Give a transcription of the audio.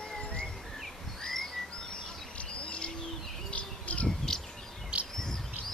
(no speech)